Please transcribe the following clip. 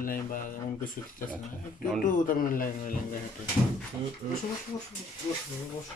নাই বা এমন কিছু ঠিক আছে না, একটু একটু তার মানে ল্যাংড়া ল্যাংড়া হেঁটে। বসো বসো বসো বসো বসো।